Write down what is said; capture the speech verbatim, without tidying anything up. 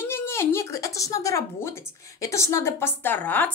Не-не-не, не, это ж надо работать, это ж надо постараться.